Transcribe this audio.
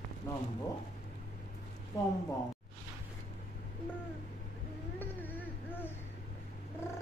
Bonbon. Bonbon.